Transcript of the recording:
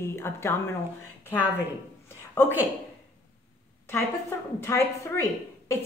Abdominal cavity. Okay, type 3. It's